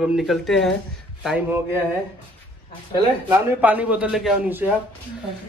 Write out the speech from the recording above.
हम निकलते हैं, टाइम हो गया है। चले लाओ नहीं पानी बोतल लेके आओ नीचे आप।